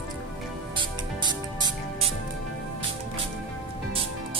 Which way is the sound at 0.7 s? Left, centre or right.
Centre.